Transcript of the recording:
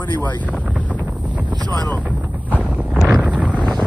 Anyway, shine on.